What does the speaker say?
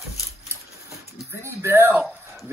Vinnie Bell.